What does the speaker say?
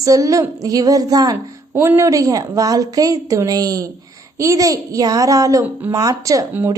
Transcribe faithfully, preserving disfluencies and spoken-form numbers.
சொல்லும் இவர்தான் உன்னுடைய வாழ்க்கை துணை. இதை யாராலும் மாற்ற முடியாது.